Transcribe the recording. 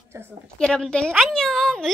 됐어. 여러분들 안녕!